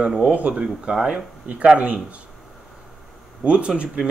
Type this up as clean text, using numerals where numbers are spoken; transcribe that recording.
Ou Rodrigo Caio e Carlinhos. Hudson de primeiro.